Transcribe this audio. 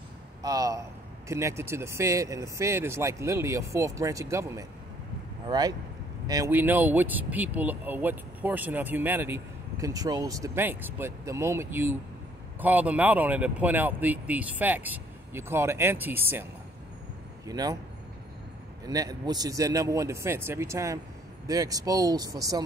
connected to the Fed, and the Fed is like literally a fourth branch of government, all right? And we know which people or what portion of humanity controls the banks. But the moment you call them out on it and point out these facts, you're called an anti-Semite, you know? And that, which is their number one defense. Every time they're exposed for some